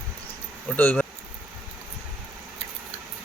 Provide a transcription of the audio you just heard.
ওটা ওইভাবে।